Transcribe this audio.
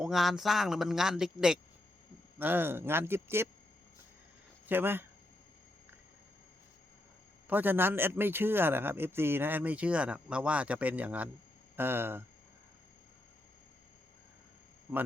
งานสร้างน่ะมันงานเด็กๆ เออ งานจิ๊บๆ ใช่ไหม เพราะฉะนั้นแอดไม่เชื่อนะครับ FC นะแอดไม่เชื่อนะว่าจะเป็นอย่างนั้น เออ มัน